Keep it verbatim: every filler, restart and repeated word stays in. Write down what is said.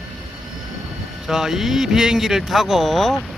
자, 이 비행기를 타고.